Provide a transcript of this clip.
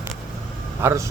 Harus.